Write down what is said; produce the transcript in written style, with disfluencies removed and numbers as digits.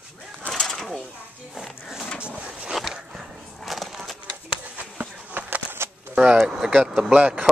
Alright, I got the Black